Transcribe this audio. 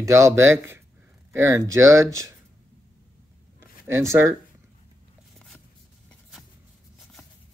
Dalbec, Aaron Judge, insert.